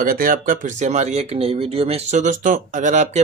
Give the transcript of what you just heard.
स्वागत है आपका फिर से हमारी एक नई वीडियो में। सो दोस्तों, अगर आपके